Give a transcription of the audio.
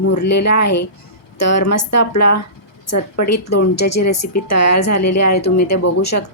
मुरलेला आहे. तर मस्त आपला चटपटीत लोणच्याची रेसिपी तयार झालेली आहे, तुम्ही ते बघू शकता.